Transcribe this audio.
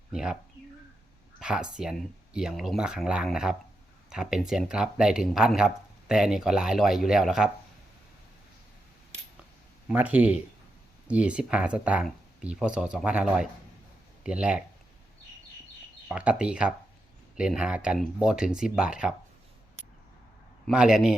นี่ครับ พระเศียรเอียงลงมาข้างล่างนะครับ ถ้าเป็นเศียรกลับได้ถึงพันครับ แต่นี่ก็หลายร้อยอยู่แล้วแล้วครับ มาที่ 25 สตางค์ปีพศ 2500เหรียญแรก ปกติครับ เล่นหากันบ่ถึง 10 บาทครับ มาเหรียญนี้